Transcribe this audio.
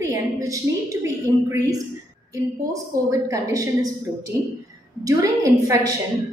Nutrient which need to be increased in post-COVID condition is protein. During infection,